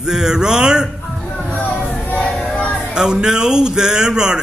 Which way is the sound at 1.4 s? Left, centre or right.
Left.